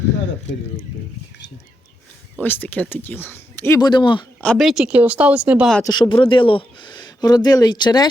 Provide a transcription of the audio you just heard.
Зараз переробив все. Ось таке то діло. І будемо, аби тільки осталось небагато, щоб вродили й черешні.